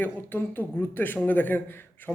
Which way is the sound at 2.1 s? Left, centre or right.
Centre.